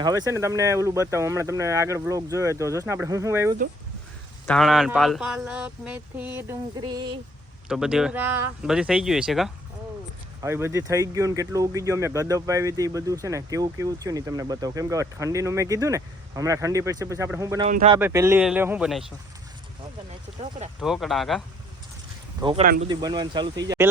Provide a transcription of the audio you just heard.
હવે છે ને તમને ઓલું બતાવું, હમણાં તમને આગળ બ્લોગ જોયો તો જોશ ને આપણે શું શું વાવ્યું હતું? ધાણા ને પાલક, મેથી, ડુંગળી. તો બધી બધી થઈ ગયું છે કા? હવે બધી થઈ ગયું ને કેટલું ઉગી ગયું. મેં ગદપ વાવી હતી, એ બધું છે ને કેવું કેવું થયું ને તમને બતાવું. કેમ કે હવે ઠંડીનું મેં કીધું ને, હમણાં ઠંડી પડશે પછી આપણે શું બનાવવાનું થાય? ભાઈ, પહેલી એટલે શું બનાવીશું? શું બને છે? ઢોકળા. ઢોકળા કા? ઢોકળા ને બધું બનવાનું ચાલુ થઈ જાય.